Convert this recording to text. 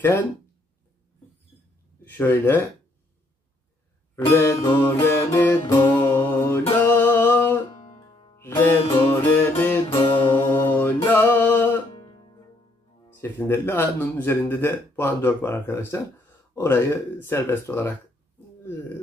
Şöyle re, do, re, mi, do, la, re, do, re, mi, do, la şeklinde. La'nın üzerinde de puan 4 var arkadaşlar. Orayı serbest olarak.